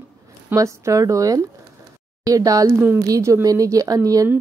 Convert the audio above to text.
Mustard oil ये डाल दूंगी जो मैंने ये अनियन।